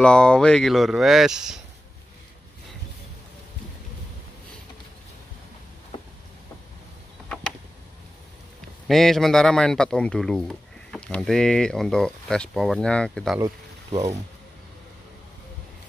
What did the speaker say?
Lowe iki lur wes. Ini sementara main 4 ohm dulu. Nanti untuk tes powernya kita load 2 ohm.